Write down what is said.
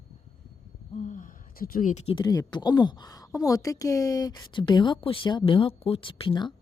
저쪽 애기들은 예쁘고, 어머, 어머, 어떡해. 저 매화꽃이야? 매화꽃이 피나?